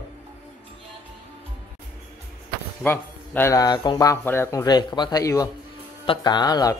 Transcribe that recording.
Vâng, đây là con bao và đây là con rề, các bác thấy yêu không? Tất cả là.